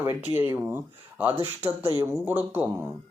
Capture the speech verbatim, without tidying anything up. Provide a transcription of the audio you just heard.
வெற்றியையும் அதிர்ஷ்டத்தையும் கொடுக்கும்.